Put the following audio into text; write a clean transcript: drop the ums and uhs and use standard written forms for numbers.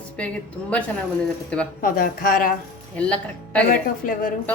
ಕ್ರಿಸ್ಪಿಯಾಗಿ ತುಂಬ ಚೆನ್ನಾಗಿ ಬಂದಿದೆ ಪ್ರತಿಭಾ. ಹೌದಾ? ಖಾರ ಎಲ್ಲ ಕರೆಕ್ಟಾಗಿ. Tomato flavour.